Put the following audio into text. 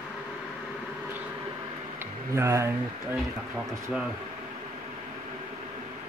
Yeah, it's 8 o'clock as well.